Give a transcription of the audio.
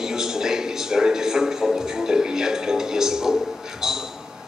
Use today is very different from the fuel that we have 20 years ago.